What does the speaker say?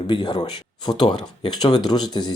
Робіть гроші. Фотограф. Якщо ви дружите зі